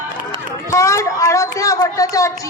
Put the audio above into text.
Third Aradhya Bhattacharya.